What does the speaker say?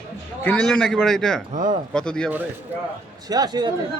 কিনলেন নাকি বাড়ে এটা? হ্যাঁ। কত দিয়ে বাড়ে? 86।